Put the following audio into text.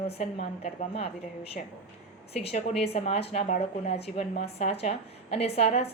સન્માન કરવામાં આવી રહ્યું છે. શિક્ષકોને સમાજના બાળકોના જીવનમાં સાચા અને સારા.